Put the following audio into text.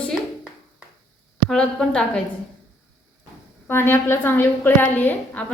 हळद पण टाकायची. पाणी आपलं चांगले उकळी आली आहे. आपण.